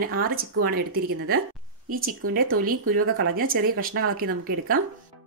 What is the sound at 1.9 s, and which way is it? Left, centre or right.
Speech, right.